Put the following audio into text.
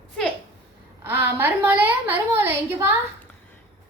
சரி. மருமகளே மருமகளே இங்க வா.